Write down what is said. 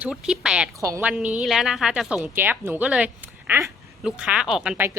ชุดที่ 8 ของวันนี้แล้วนะคะ จะส่งแก๊ปหนูก็เลยอ่ะลูกค้าออกกันไปเกือบ